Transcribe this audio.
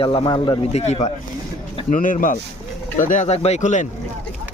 আল্লাহ মালটার ভিতরে কি পায়, নুনের মাল। তো দেখা যাক ভাই, খুলেন।